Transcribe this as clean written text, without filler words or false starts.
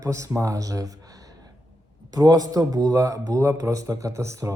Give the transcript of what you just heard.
Посмажив. Просто була просто катастрофа.